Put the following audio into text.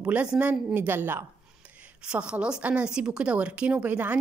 ولازما ندلعه. فخلاص أنا هسيبه كده واركنه بعيد عني.